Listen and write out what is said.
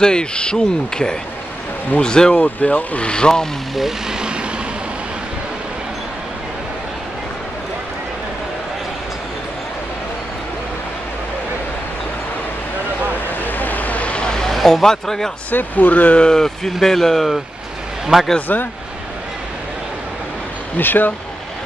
Šunke, Museo del Jammo. On va traverser pour filmer le magasin. Michel?